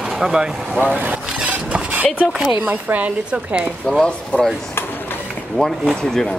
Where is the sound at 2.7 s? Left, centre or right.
Right.